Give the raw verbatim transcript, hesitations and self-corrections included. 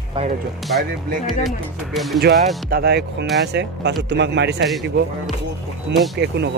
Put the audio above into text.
বাহিৰত যোৱা। বাইরে ব্ল্যাকের রেট চলছে বিয়াল্লিশ। যোৱা, দাদাই খঙাই আছে, পাছত তোমাক মাৰি চাৰি দিব। মোক একো নক'বা।